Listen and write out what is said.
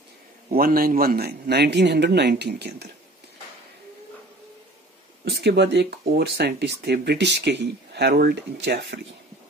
1919, 1919 के अंदर। उसके बाद एक और साइंटिस्ट थे ब्रिटिश के ही, हैरोल्ड जेफरी।